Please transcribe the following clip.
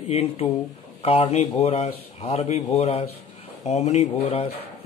Into carnivorous, herbivorous, omnivorous.